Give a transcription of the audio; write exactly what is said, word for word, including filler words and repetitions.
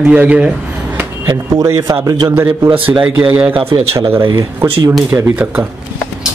दिया गया है एंड पूरा ये फैब्रिक जो अंदर ये पूरा सिलाई किया गया है, काफ़ी अच्छा लग रहा है, ये कुछ यूनिक है अभी तक का।